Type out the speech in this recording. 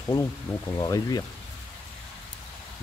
Trop long, donc on va réduire.